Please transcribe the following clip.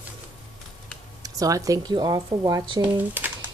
So I thank you all for watching.